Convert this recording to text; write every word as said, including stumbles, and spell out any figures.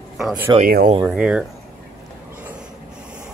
I'll show you over here.